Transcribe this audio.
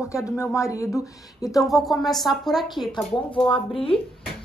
Porque é do meu marido. Então, vou começar por aqui, tá bom? Vou abrir.